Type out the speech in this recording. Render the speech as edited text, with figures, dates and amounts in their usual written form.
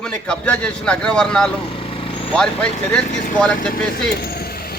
కబ్జా చేసిన అగ్రవర్ణాలు వారిపై చర్యలు తీసుకోవాలని చెప్పేసి.